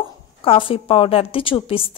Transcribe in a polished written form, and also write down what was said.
Coffee పౌడర్ది చూపిస్తాను.